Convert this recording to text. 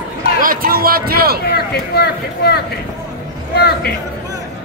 1, 2, 1, 2. Work it, work it, work it. Work it.